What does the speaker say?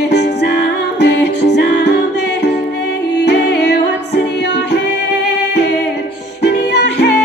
Zombie, zombie, hey, yeah, what's in your head? In your head.